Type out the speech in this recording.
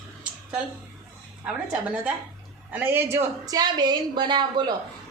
ચાલ, આપણે ચા બનાવતા. અને એ જો ચા બેન બનાવ, બોલો.